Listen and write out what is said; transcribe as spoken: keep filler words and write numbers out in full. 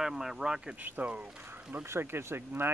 My rocket stove. Looks like it's ignited.